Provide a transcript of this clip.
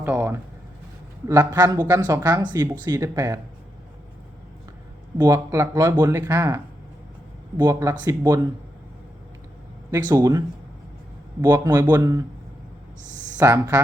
ต่อนะ หลักพันบวกกัน2ครั้ง4บวก4ได้8บวกหลักร้อยบนเลข5บวกหลัก10บน เลข0บวกหน่วยบน3ครั้ง